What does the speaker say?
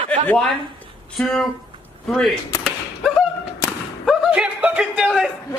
1, 2, 3. Can't fucking do this!